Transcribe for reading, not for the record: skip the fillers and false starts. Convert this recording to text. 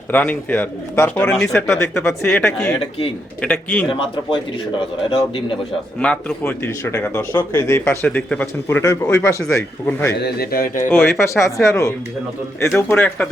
Running pair. তারপরে নিচেরটা দেখতে পাচ্ছি, এটা কি? হ্যাঁ, এটা কিং। এটা কিং। এটা মাত্র 3500 টাকা জোড়া, এটাও ডিম নিয়ে বসে আছে। মাত্র 3500 টাকা। দর্শক, এই যে এই পাশে দেখতে পাচ্ছেন পুরোটা, ওই পাশে যাই খোকন ভাই। এই যে যেটা এটা ও, এই পাশে আছে আরো। ডিম দিছে নতুন। এই যে উপরে একটা।